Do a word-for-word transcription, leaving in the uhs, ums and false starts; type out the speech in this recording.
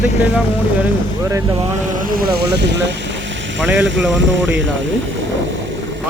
இதுக்குள்ள எல்லாம் ஓடி வருது. வேறு எந்த வாகனங்கள் வந்து இவ்வளோ வெள்ளத்துக்குள்ளே மலைகளுக்குள்ளே வந்து ஓடி இயலாது.